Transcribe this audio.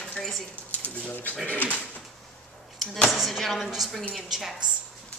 Crazy. Could be that expensive. And this is a gentleman just bringing in checks.